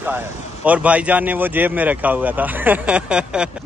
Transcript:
और भाईजान ने वो जेब में रखा हुआ था।